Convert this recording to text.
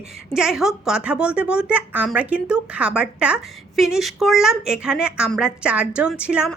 যাই হোক, কথা বলতে বলতে আমরা কিন্তু খাবারটা ফিনিশ করলাম। এখানে আমরা চারজন ছিলাম।